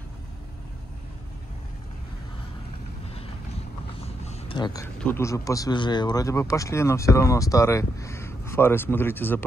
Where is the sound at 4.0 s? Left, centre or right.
Centre.